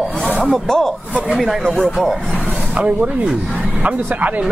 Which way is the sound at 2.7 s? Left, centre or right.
Right.